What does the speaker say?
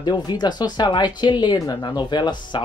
Deu vida à socialite Helena na novela Sal.